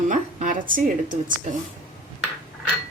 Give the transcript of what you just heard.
நம்ம அரைச்சி எடுத்து வச்சுக்கலாம்.